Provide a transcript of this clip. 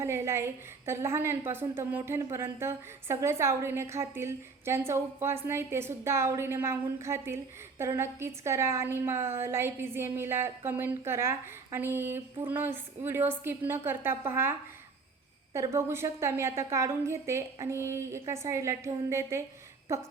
झालेला आहे. तर लहानांपासून तर मोठ्यांपर्यंत सगळेच आवडीने खातील. ज्यांचा उपवास नाही ते सुद्धा आवडीने मागून खातील. तर नक्कीच करा आणि लाईफ is यमीला comment करा आणि पूर्ण व्हिडिओ स्किप न करता पहा. तर बघू शकता, मी आता काढून घेते आणि एका साईडला ठेवून देते. फक्त.